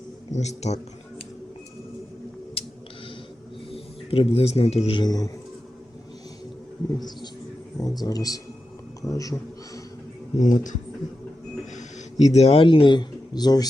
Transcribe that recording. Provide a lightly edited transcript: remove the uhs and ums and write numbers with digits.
Ось так. Приблизна довжина. От зараз покажу. От. Ідеальний зовсім.